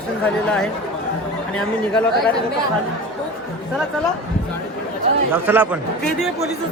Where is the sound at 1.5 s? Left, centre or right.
Centre.